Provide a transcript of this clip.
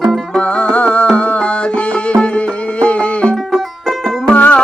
তোমারে। তোমার।